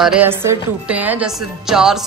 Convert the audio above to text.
अरे ऐसे टूटे हैं जैसे 4।